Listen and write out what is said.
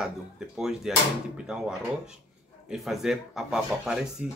Depois de a gente pinar o arroz e fazer a papa, parece.